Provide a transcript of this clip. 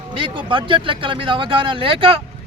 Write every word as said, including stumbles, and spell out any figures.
నీకు బడ్జెట్ లెక్కల మీద అవగాహన లేక.